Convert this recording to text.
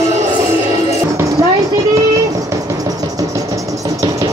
Line steady.